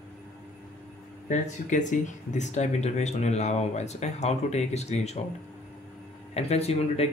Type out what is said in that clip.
Friends, you can see this type interface on your Lava mobiles. Okay, how to take a screenshot. And friends, you want to take